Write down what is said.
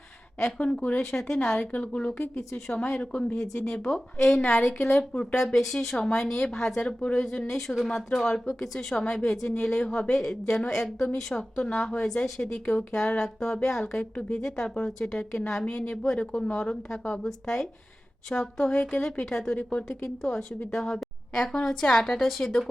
এখন গুড়ের সাথে নারকেলগুলোকে কিছু সময় এরকম ভেজে নেব। এই নারকেলের পুরটা বেশি সময় নিয়ে ভাজার প্রয়োজন নেই, শুধুমাত্র অল্প কিছু সময় ভেজে নিলেই হবে। যেন একদমই শক্ত না হয়ে যায় সেদিকেও খেয়াল রাখতে হবে। হালকা একটু ভেজে তারপর হচ্ছে এটাকে নামিয়ে নেব। এরকম নরম থাকা অবস্থায়, শক্ত হয়ে গেলে পিঠা তৈরি করতে কিন্তু অসুবিধা হবে। এখন হচ্ছে আটাটা সিদ্ধ।